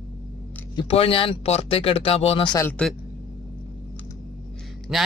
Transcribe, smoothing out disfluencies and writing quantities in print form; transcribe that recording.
ഇപ്പോൾ ഞാൻ പുറത്തേക്ക് എടുക്കാൻ പോകുന്ന സ്ഥലത്ത് ഞാൻ